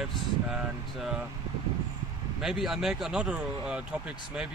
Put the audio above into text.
And maybe I make another topics. Maybe.